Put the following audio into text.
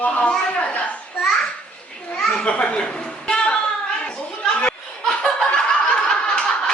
와, 화려하다. 너무.